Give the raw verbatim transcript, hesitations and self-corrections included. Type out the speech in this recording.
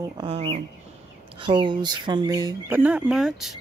Um, hose from me, but not much.